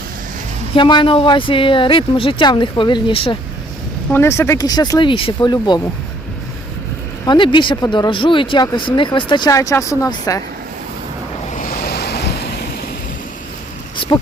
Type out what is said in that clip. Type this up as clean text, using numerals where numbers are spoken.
Я маю на увазі, ритм життя в них повільніше. Вони все-таки щасливіші по-любому. Вони більше подорожують якось, в них вистачає часу на все.